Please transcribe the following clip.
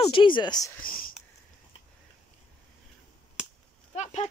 Oh, Jesus. That.